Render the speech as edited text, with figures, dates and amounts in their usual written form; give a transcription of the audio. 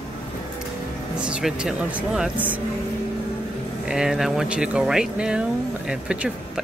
This is Red Tent Loves Lots. And I want you to go right now and put your